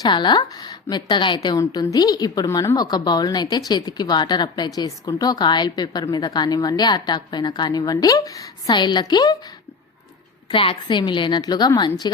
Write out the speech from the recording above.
చాలా మెత్తగా అయితే ఉంటుంది. ఇప్పుడు మనం ఒక బౌల్ని అయితే చేతికి వాటర్ అప్లై చేసుకుంటూ ఒక ఆయిల్ పేపర్ మీద కానివ్వండి, అరిటాకు పైన కానివ్వండి, సైడ్లకి క్రాక్స్ ఏమి లేనట్లుగా మంచిగా.